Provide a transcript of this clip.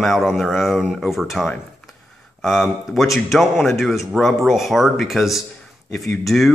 Out on their own over time. What you don't want to do is rub real hard, because if you do,